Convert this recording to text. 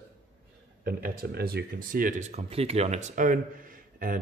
An atom. As you can see, it is completely on its own, and